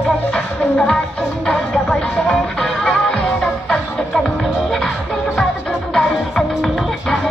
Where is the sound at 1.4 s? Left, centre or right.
Centre.